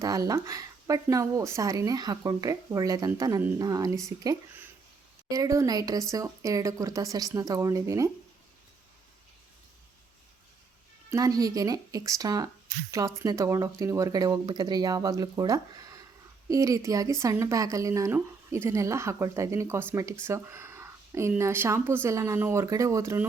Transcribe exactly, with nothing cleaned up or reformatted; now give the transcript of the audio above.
ಅಲ್ಲ, ಬಟ್ ನಾವು ಸ್ಯಾರಿನೇ ಹಾಕ್ಕೊಂಡ್ರೆ ಒಳ್ಳೆಯದಂತ ನನ್ನ ಅನಿಸಿಕೆ. ಎರಡು ನೈಟ್ ಡ್ರೆಸ್ಸು, ಎರಡು ಕುರ್ತಾ ಸೆಟ್ಸ್ನ ತೊಗೊಂಡಿದ್ದೀನಿ. ನಾನು ಹೀಗೇ ಎಕ್ಸ್ಟ್ರಾ ಕ್ಲಾತ್ಸ್ನೇ ತೊಗೊಂಡೋಗ್ತೀನಿ ಹೊರಗಡೆ ಹೋಗ್ಬೇಕಾದ್ರೆ ಯಾವಾಗಲೂ ಕೂಡ. ಈ ರೀತಿಯಾಗಿ ಸಣ್ಣ ಬ್ಯಾಗಲ್ಲಿ ನಾನು ಇದನ್ನೆಲ್ಲ ಹಾಕ್ಕೊಳ್ತಾ ಇದ್ದೀನಿ. ಕಾಸ್ಮೆಟಿಕ್ಸು, ಇನ್ನು ಶಾಂಪೂಸ್ ಎಲ್ಲ ನಾನು ಹೊರಗಡೆ ಹೋದ್ರೂ.